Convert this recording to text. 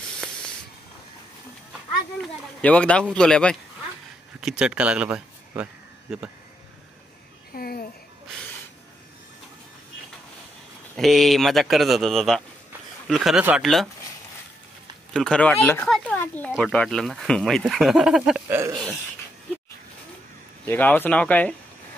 अजून गरम. हे बघ, दाखवू तुला. बाय, किती चटका लागला. बाय बाय, हे बाय. हे मजाक करत होता दादा. तुला खरंच वाटलं? तुला खरं वाटलं? खोट वाटलं. खोटं वाटलं ना, माहित. हे गावाचं नाव काय आहे?